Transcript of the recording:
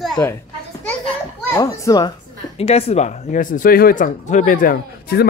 对。哦，是吗？应该是吧，应该是，所以会长会变这样。其实。